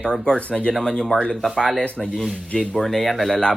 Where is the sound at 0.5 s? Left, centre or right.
Left.